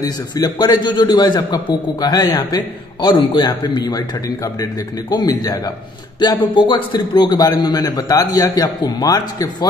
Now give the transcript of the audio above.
से फिलअप करें जो जो डिवाइस आपका पोको का है यहाँ पे, और उनको यहाँ पे MIUI 13 का अपडेट देखने को मिल जाएगा। तो यहाँ पे Poco X3 Pro के बारे में मैंने बता दिया कि आपको मार्च के